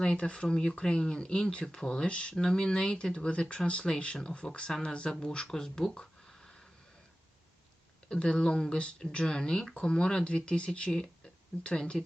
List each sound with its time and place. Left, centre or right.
0.0 s speech: centre
8.1 s speech: centre